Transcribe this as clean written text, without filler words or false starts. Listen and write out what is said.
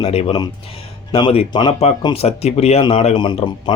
நடைபெறும். நமது பணப்பாக்கம் சத்தியபிரியா நாடக மன்றம்.